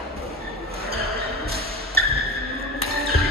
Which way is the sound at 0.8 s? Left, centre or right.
Right.